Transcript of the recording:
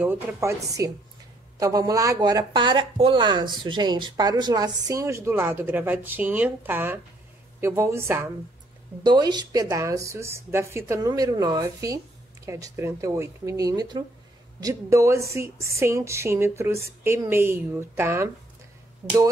Outra pode ser. Então, vamos lá agora para o laço, gente. Para os lacinhos do lado gravatinha, tá? Eu vou usar dois pedaços da fita número 9, que é de 38 milímetros, de 12 centímetros e meio, tá?